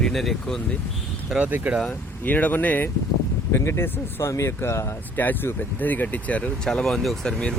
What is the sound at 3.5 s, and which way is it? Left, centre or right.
Speech, left.